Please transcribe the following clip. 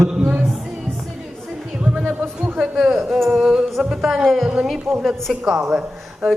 Сергій, ви мене послухайте, запитання, на мій погляд, цікаве.